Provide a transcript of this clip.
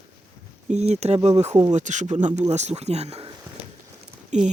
Її треба виховувати, щоб вона була слухняна.